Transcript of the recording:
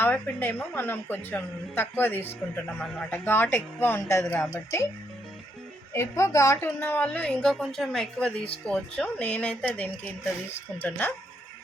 ఆవపిండి ఏమో మనం కొంచెం తక్కువ తీసుకుంటున్నాం అనమాట. ఘాటు ఎక్కువ ఉంటుంది కాబట్టి ఎక్కువ ఘాటు ఉన్న వాళ్ళు ఇంకా కొంచెం ఎక్కువ తీసుకోవచ్చు. నేనైతే దీనికి ఇంత తీసుకుంటున్నా.